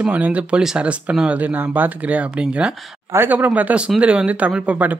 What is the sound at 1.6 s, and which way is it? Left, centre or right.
Speech, right.